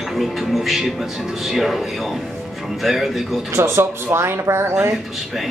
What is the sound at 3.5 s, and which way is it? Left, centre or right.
Speech, right.